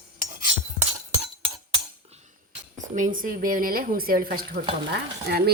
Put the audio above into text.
ಮೆಣಸು ಬೇವಿನೆಲೆ ಹುಣಸೆ ಹುಳಿ ಫಸ್ಟ್ ಹುರ್ಕೊಂಬ.